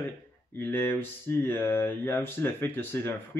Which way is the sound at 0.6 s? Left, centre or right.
Left.